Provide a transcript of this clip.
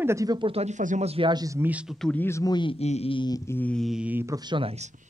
Ainda tive a oportunidade de fazer umas viagens misto turismo e profissionais.